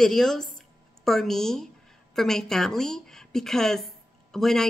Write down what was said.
Videos for me, for my family, because when I